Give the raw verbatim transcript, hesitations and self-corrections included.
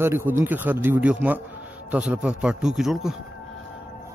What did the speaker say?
ښار ښودونکي ښار دی ویډیو خو ما تاسو لپاره part two کې جوړ کړو.